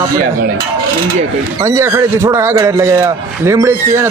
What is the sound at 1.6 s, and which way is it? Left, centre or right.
Speech, centre.